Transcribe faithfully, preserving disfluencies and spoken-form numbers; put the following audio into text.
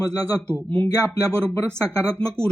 समजला जातो. मुंग्या आपल्याबरोबर सकारात्मक.